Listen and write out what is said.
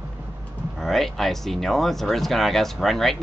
Alright, I see no one, so we're just gonna, I guess, run right